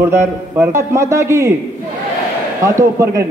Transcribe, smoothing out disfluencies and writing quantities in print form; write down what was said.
जोरदार भारत माता की। हाथों ऊपर कर।